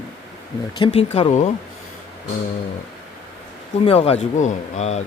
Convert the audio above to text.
캠핑카로 꾸며가지고.